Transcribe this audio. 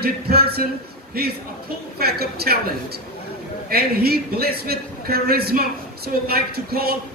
Person, he's a full pack of talent and he blessed with charisma. So I'd like to call.